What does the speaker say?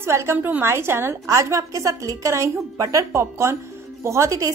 Welcome to my channel. आज मैं आपके साथ लेकर आई हूँ बटर पॉपकॉर्न। बहुत ही